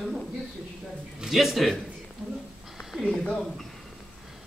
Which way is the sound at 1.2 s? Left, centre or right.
Centre.